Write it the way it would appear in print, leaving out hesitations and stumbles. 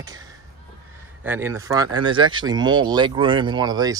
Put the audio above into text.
And in the front, and there's actually more leg room in one of these.